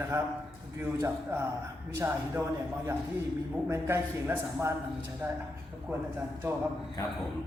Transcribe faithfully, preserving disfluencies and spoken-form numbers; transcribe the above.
นะครับ drill จากอ่าวิชาไอคิโดเนี่ยบางอย่างที่มี movement ใกล้เคียงและสามารถนำไปใช้ได้รบกวนอาจารย์โจ้ครับผม ครับผม